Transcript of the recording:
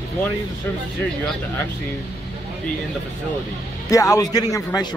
If you want to use the services here, you have to actually be in the facility. Yeah, I was getting information.